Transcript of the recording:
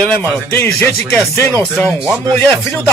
Né, mano? Tem gente que é sem noção. Uma mulher filho da.